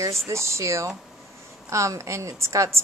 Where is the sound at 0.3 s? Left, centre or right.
Right.